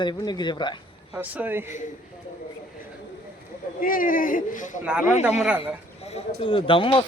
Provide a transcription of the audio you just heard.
ఇప్పుడు నీకు చెప్పరా. వస్తుంది. నార్మల్ దమ్ము రాదు. దమ్ము.